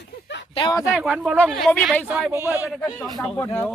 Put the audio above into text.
แต่ว่าใส่ขวัญบ่ลงบ่มีไผซอยผมเลยไปกันสองสามคน